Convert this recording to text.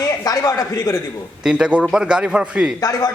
গাড়ি ভাড়াটা ফ্রি করে দিব। তিনটা গরুর পর গাড়ি ভাড়া ফ্রি। গাড়ি ভাড়া।